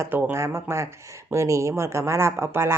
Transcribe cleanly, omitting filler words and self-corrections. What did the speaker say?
โตงามมากๆ มื้อนี้ยายม่อนก็มารับเอาปลาร้า